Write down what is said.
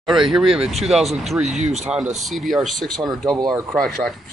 All right, here we have a 2003 used Honda CBR600RR Crotch Rocket.